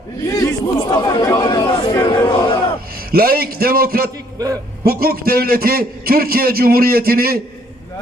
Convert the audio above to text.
Biz Mustafa Kemal'in askerleri olarak laik, demokratik ve hukuk devleti Türkiye Cumhuriyeti'ni.